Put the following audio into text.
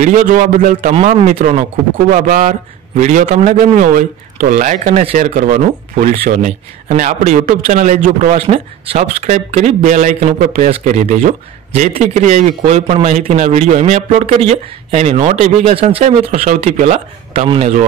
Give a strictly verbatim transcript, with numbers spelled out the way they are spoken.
Video જોવા બદલ તમામ મિત્રોનો ખૂબ ખૂબ આભાર. વિડીયો તમને ગમ્યો હોય તો લાઇક અને શેર કરવાનું ભૂલશો નહીં અને આપણી યુટ્યુબ ચેનલ એજ્યુ પ્રવાસને સબસ્ક્રાઇબ કરી બેલ આઇકન ઉપર પ્રેસ કરી દેજો, જેથી કરી એવી કોઈ પણ માહિતીના વિડીયો અમે અપલોડ કરીએ એની નોટિફિકેશન છે મિત્રો સૌથી પહેલાં તમને જોવા.